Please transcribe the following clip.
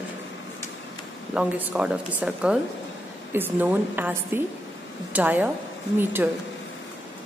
Longest chord of the circle is known as the diameter.